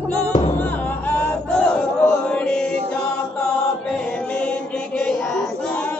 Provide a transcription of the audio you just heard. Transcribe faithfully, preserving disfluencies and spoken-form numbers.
ᱱᱚᱣᱟ ᱟᱛᱳ ᱠᱩᱲᱤ ᱡᱚᱛᱚ ᱯᱮ ᱢᱤᱫ ᱜᱮᱭᱟ।